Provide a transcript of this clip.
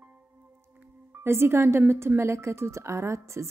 እዚህ ጋር እንደምትመለከቱት አራት